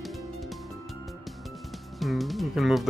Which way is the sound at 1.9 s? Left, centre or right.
Centre.